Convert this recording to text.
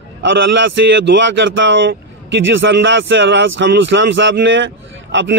और अल्लाह से ये दुआ करता हूँ कि जिस अंदाज से क़मरुल इस्लाम साहब ने अपने।